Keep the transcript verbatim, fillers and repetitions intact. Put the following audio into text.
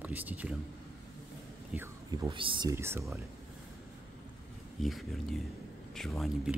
Крестителем. Их, его все рисовали. Их, вернее, Джованни.